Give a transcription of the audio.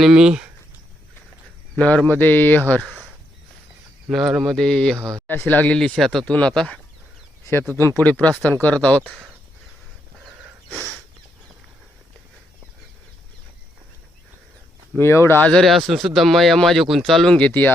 आणि मी नर्मदे हर, नर्मदे हर. अशी लागलेली शेतातून, आता शेतातून पुढे प्रस्थान करत आहोत. मी एवढा आजारी असून सुद्धा माया माझ्याकडून चालवून घेते.